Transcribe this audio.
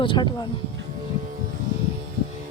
છાંટવાનું.